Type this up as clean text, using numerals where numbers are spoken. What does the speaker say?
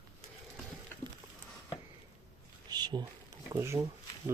Ще покажу.